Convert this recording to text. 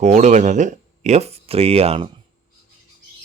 Code വരുന്നത് F3 ആണ്.